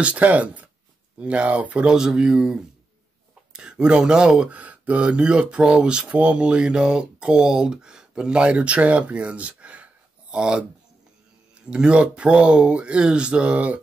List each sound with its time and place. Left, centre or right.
0.0 s speech: centre
11.6 s speech: centre